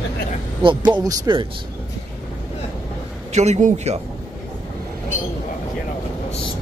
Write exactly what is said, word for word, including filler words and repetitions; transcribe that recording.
What, bottle of spirits? Johnnie Walker. Oh, you know.